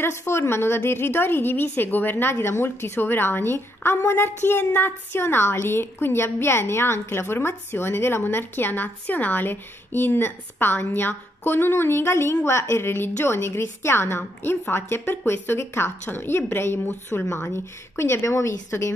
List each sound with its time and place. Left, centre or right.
0.0 s a woman's voice: left